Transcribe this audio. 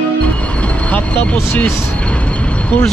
7:25।